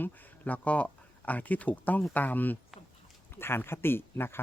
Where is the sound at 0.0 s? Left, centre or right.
Left.